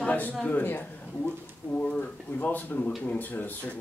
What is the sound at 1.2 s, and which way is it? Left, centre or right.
Speech, left.